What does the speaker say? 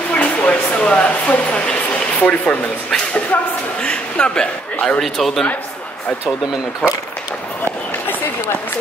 44, so 44 minutes late. 44 minutes late. Approximately. Not bad. I already told them. I told them in the car. I saved your life.